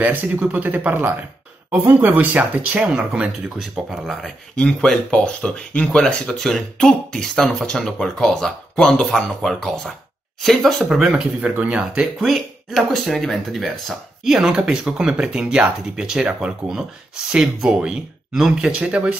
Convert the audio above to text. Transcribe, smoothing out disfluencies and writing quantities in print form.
Diversi di cui potete parlare. Ovunque voi siate c'è un argomento di cui si può parlare. In quel posto, in quella situazione, tutti stanno facendo qualcosa quando fanno qualcosa. Se il vostro problema è che vi vergognate, qui la questione diventa diversa. Io non capisco come pretendiate di piacere a qualcuno se voi non piacete a voi.